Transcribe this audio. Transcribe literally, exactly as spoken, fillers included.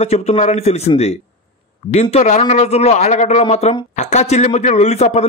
చెబుతున్నారని తెలిసింది. దీంతో రానున్న రోజుల్లో ఆళ్లగడ్డలో మాత్రం అక్కా చెల్లి మధ్య లొల్లి తప్పదని.